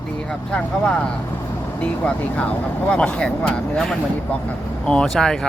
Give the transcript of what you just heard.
ดีครับช่างเขาว่า ดีกว่าสีขาวครับ เพราะว่ามันแข็งกว่าเนื้อมันเหมือนอิฐบล็อกครับ อ๋อใช่ครับ